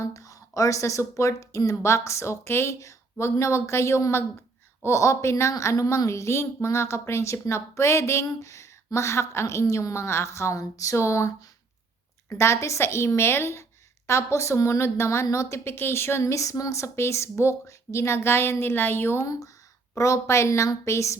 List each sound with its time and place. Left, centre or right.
0.0 s a woman's voice: left
19.3 s a woman's voice: left